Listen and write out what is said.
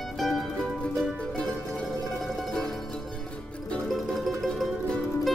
(no speech)